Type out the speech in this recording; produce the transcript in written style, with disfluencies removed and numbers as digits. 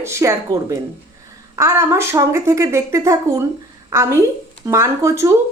Share করবেন। আর আমার সঙ্গে থেকে দেখতে থাকুন আমি মানকচু